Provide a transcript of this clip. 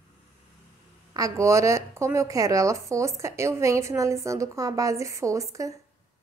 Agora, como eu quero ela fosca, eu venho finalizando com a base fosca.